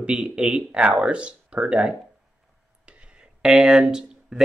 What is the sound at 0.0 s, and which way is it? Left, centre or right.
Speech, centre.